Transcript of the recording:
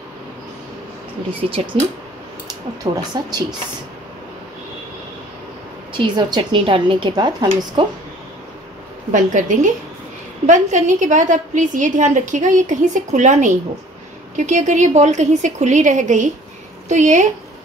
थोड़ी सी चटनी और थोड़ा सा चीज़। चीज़ और चटनी डालने के बाद हम इसको बंद कर देंगे। बंद करने के बाद आप प्लीज़ ये ध्यान रखिएगा ये कहीं से खुला नहीं हो, क्योंकि अगर ये बॉल कहीं से खुली रह गई तो ये